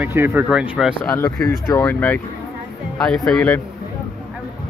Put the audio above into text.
Queue for Grinchmas, and look who's joined me. How you feeling?